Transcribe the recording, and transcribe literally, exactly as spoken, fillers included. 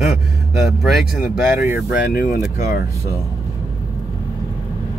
The brakes and the battery are brand new in the car, so.